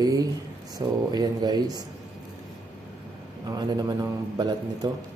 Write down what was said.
Okay, so ayan guys. Ang ano naman ng balat nito.